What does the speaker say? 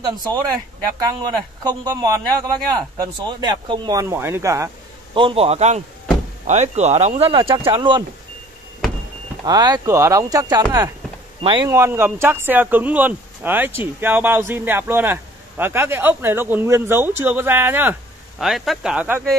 Cần số đây, đẹp căng luôn này, không có mòn nhá các bác nhá. Cần số đẹp không mòn mỏi gì cả. Tôn vỏ căng. Đấy, cửa đóng rất là chắc chắn luôn. Đấy, cửa đóng chắc chắn này. Máy ngon gầm chắc, xe cứng luôn. Đấy, chỉ keo bao zin đẹp luôn này. Và các cái ốc này nó còn nguyên dấu chưa có ra nhá. Đấy, tất cả các cái.